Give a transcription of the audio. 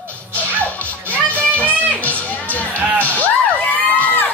Yeah, baby! Yeah!